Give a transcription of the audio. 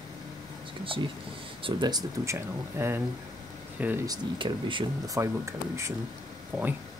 As you can see, so that's the two channel, and here is the calibration, the 5-volt calibration point.